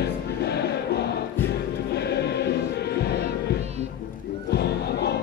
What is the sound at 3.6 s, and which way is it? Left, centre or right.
Music, right.